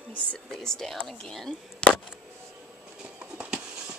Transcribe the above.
Let me sit these down again.